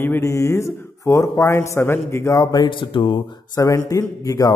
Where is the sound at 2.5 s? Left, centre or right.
Left.